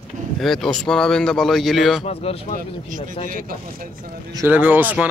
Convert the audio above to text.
Evet, Osman abinin de balığı geliyor. Karışmaz karışmaz bizimkiler. Sen çekme. Şöyle bir Osman.